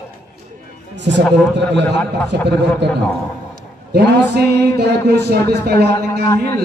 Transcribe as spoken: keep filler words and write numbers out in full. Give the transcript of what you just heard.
ଶେଷ ମୁହୂର୍ତ୍ତରେ ମୂଲ୍ୟବାନ ପାର୍ଶ୍ୱ ପରିବର୍ତ୍ତନ। କୌଣସି ଦଳକୁ ସର୍ଭିସ ପାଇଁ ୱାର୍ଣ୍ଣିଂ ନାହିଁ।